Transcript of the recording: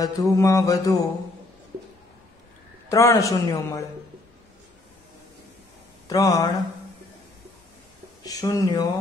વધુમાં વધુ ત્રણ શૂન્યો મળે, ત્રણ શૂન્યો.